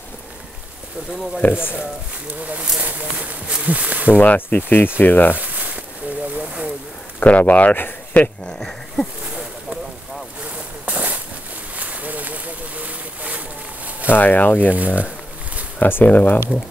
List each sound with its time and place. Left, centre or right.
1.4 s speech: left
2.8 s speech: right
4.2 s speech: left
5.3 s a sound: right
6.3 s a sound: right
7.2 s speech: left
7.7 s speech: left
8.5 s speech: centre
9.2 s a sound: centre
10.4 s vehicle: right
11.7 s a sound: right
14.1 s speech: left
14.7 s speech: right
15.8 s speech: left